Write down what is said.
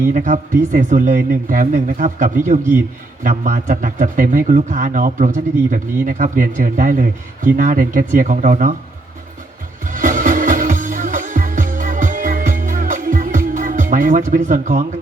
นี้นะครับพิเศษสุดเลย 1 แถม 1 นะครับกับนิยมยีนนำมาจัดหนักจัดเต็มให้คุณลูกค้าเนาะโปรโมชั่นดีๆแบบนี้นะครับเรียนเชิญได้เลยที่หน้าเรนแคชเชียร์ของเราเนาะ ไม่ว่าจะเป็นในส่วนของ